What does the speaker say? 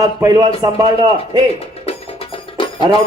पैलवान सांभाळणं. ए राऊंड.